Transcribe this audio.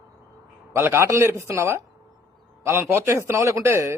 వాళ్ళకి ఆటలు నేర్పిస్తున్నావా? వాళ్ళని ప్రోత్సహిస్తున్నావా? లేకుంటే?